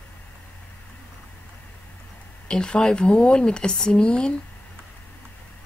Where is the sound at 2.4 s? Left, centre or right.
Left.